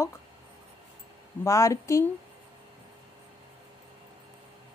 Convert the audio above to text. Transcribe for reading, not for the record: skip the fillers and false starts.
Barking.